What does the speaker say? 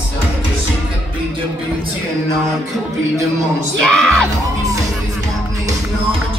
'Cause you could be the beauty and I could be the monster. Yes!